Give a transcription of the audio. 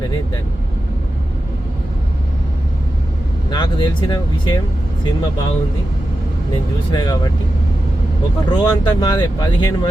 దాన్ని నాకు తెలిసిన విషయం, సినిమా బాగుంది, నేను చూసినా కాబట్టి. ఒక రో అంతా మాదే, 15 మంది.